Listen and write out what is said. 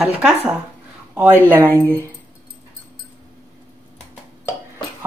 हल्का सा ऑयल लगाएंगे।